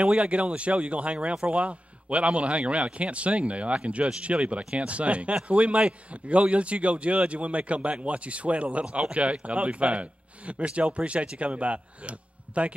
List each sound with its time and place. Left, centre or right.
0.0 s a man's voice: right